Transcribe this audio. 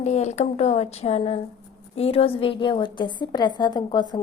Welcome to our channel. ఈరోజు video వచ్చేసి ప్రసాదం కోసం.